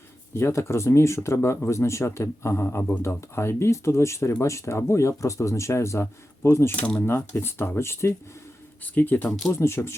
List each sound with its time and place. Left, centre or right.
0.3 s speech: left
2.6 s speech: left
3.0 s speech: left
8.8 s speech: left